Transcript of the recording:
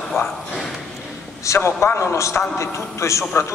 Qua. Siamo qua nonostante tutto e soprattutto.